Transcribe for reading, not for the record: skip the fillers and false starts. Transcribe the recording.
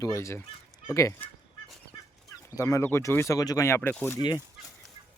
હોય છે. ઓકે, તમે લોકો જોઈ શકો છો કે અહીં આપણે ખોદીએ.